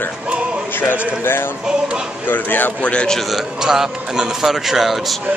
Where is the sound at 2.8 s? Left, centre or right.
Left.